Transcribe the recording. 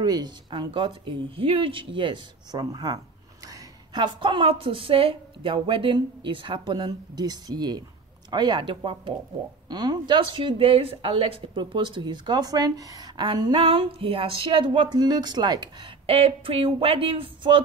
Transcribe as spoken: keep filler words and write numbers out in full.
And got a huge yes from her, have come out to say their wedding is happening this year. Oh yeah, mm? Just few days, Alex proposed to his girlfriend, and now he has shared what looks like a pre-wedding photo.